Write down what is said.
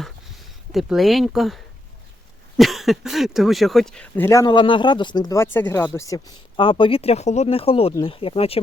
Тепленько. Тому що хоч глянула на градусник 20 градусів, а повітря холодне-холодне, як наче.